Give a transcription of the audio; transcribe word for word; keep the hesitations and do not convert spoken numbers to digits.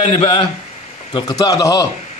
بقى في القطاع ده اهو.